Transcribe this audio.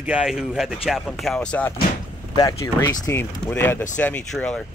The guy who had the Chaplin Kawasaki factory race team where they had the semi-trailer.